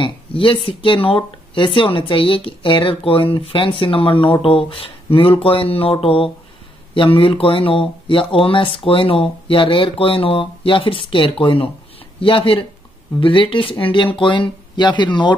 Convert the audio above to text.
ये सिक्के नोट ऐसे होने चाहिए कि error coin, fancy number note हो, mule coin note हो या म्यूल कॉइन हो या ओमेस कॉइन हो या रेयर कॉइन हो या फिर स्केयर कॉइन हो या फिर British Indian coin या फिर नोट।